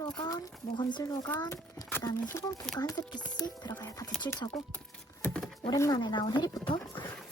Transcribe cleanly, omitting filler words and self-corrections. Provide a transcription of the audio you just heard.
슬로건, 모험 슬로건, 그 다음에 소품포가 한 세트씩 들어가요. 다 제 출처고. 오랜만에 나온 해리포터.